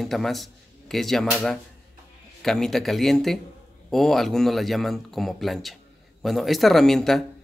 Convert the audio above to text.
Más que es llamada camita caliente o algunos la llaman como plancha. Bueno, esta herramienta